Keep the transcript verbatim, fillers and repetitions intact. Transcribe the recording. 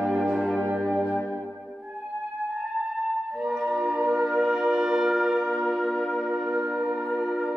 (no speech)